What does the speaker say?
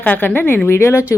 కాకుండా నేను వీడియోలో